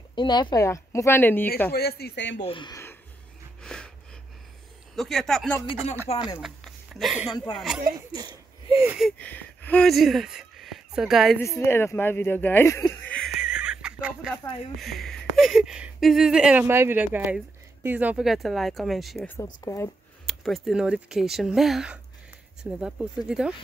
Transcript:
In the fire. Move on the Nika. Make sure you see same bun. Look here, top. No video nothing for me, man. No put nothing for me. Oh Jesus. So guys, this is the end of my video, guys. Don't put that on YouTube. This is the end of my video, guys. Please don't forget to like, comment, share, subscribe. Press the notification bell so never post a video.